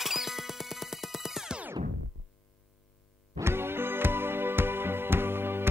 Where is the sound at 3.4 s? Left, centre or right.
Right.